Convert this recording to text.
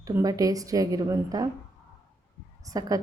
ತುಂಬ ಟೇಸ್ಟಿಯಾಗಿರುವಂಥ ಸಖತ್.